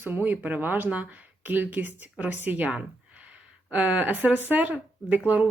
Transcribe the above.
Сумує переважна кількість росіян. СРСР декларував.